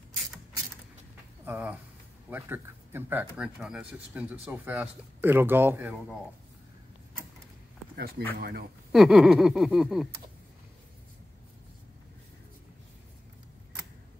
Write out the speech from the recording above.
Electric impact wrench on this. It spins it so fast. It'll go. It'll go. Ask me how I know.